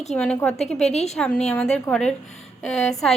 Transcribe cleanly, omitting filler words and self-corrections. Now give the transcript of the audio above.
কি মানে ঘর থেকে বেরিয়েই সামনে আমাদের ঘরের সাইড।